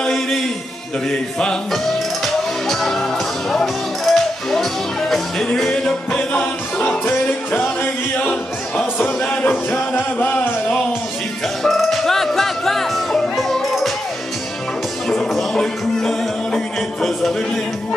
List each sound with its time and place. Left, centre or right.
0.0 s a sound: centre
1.4 s music: centre
11.6 s music: centre
15.0 s music: centre